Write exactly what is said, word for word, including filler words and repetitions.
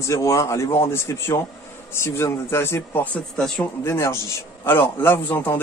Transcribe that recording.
zéro un. Allez voir en description si vous êtes intéressé par cette station d'énergie. Alors là, vous entendez.